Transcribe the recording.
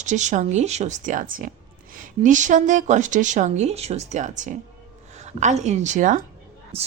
কষ্টের সঙ্গেই স্বস্তি আছে, নিঃসন্দেহে কষ্টের সঙ্গেই স্বস্তি আছে। আল ইনশিরা।